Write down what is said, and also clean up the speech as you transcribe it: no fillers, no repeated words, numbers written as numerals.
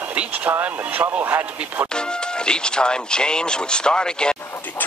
And each time the trouble had to be put, and each time James would start again.